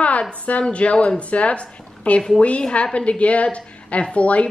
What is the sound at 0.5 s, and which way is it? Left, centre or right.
A woman's voice, left.